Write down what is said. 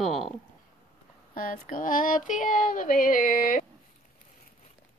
Let's go up the elevator.